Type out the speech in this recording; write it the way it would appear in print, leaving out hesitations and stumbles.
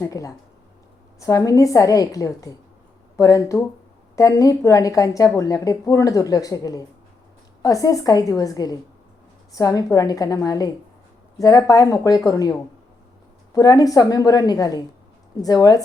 केला. स्वामींनी सारे ऐकले होते, परंतु त्यांनी पुराणिकांच्या बोलण्याकडे पूर्ण दुर्लक्ष केले. असेच काही दिवस गेले. स्वामी पुराणिकांना म्हणाले, जरा पाय मोकळे करून येऊ. पुराणिक स्वामींबरोबर निघाले. जवळच.